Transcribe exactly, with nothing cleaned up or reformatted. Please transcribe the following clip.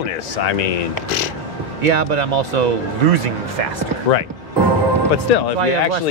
I mean... Yeah, but I'm also losing faster. Right. But still, if you So I have less actually